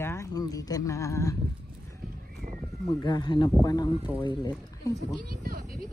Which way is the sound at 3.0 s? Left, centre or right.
Centre.